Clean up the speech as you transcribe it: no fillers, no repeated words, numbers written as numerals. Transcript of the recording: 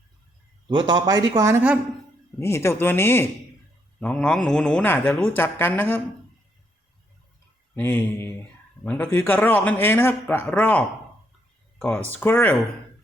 ตัวต่อไปดีกว่านะครับ นี่เจ้าตัวนี้ น้องๆ หนูๆ น่าจะรู้จักกันนะครับ นี่ มันก็คือกระรอกนั่นเองนะครับ กระรอก ก็ squirrel.